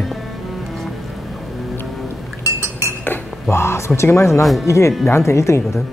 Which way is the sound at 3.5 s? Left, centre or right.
Left.